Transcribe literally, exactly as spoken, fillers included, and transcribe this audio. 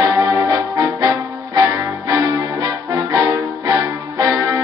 (no speech)